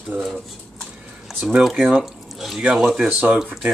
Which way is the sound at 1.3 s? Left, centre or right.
Centre.